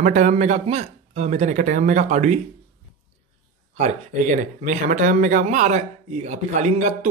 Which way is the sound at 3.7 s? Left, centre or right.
Right.